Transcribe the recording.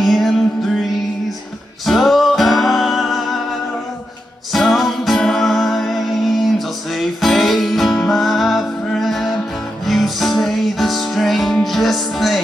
In threes, so sometimes I'll say, fate, my friend, you say the strangest thing.